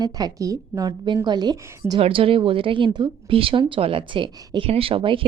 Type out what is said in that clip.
থাকি নর্থ বেঙ্গলে ঝরঝরে বোঁদেটা কিন্তু ভীষণ চল আছে, এখানে সবাই।